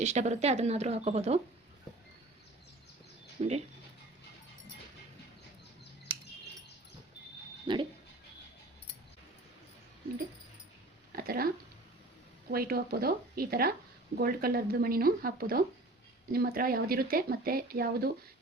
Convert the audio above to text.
ಇಷ್ಟ ಬರುತ್ತೆ ಅದನ್ನಾದರೂ ಹಾಕೋಬೋದು. ನೋಡಿ ನೋಡಿ ನೋಡಿ, ಆ ಥರ ವೈಟು ಹಾಕ್ಬೋದು, ಈ ಥರ ಗೋಲ್ಡ್ ಕಲರ್ದು ಮಣಿನೂ ಹಾಕ್ಬೋದು. ನಿಮ್ಮ ಹತ್ರ ಯಾವುದಿರುತ್ತೆ ಮತ್ತು ಯಾವುದು.